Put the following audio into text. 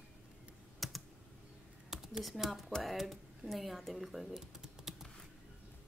जिसमें आपको ऐड नहीं आते बिल्कुल भी।